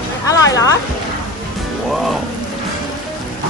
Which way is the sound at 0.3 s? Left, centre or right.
Centre.